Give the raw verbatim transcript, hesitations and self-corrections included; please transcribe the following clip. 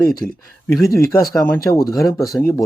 येथील विविध विकास कामांच्या उद्घाटन प्रसंगी बोलत.